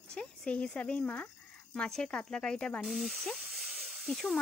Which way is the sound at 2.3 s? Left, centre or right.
Centre.